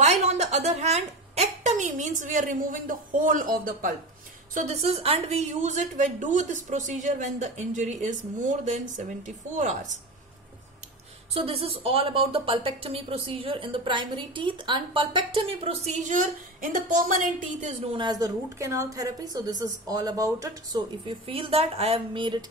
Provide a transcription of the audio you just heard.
While on the other hand, ectomy means we are removing the whole of the pulp. So this is, and we use it, we do this procedure when the injury is more than 74 hours. So this is all about the pulpectomy procedure in the primary teeth, and pulpectomy procedure in the permanent teeth is known as the root canal therapy. So this is all about it. So if you feel that I have made it